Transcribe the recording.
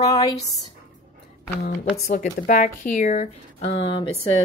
Rice. Let's look at the back here. It says